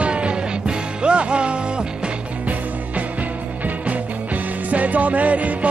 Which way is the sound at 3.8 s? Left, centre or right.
Right.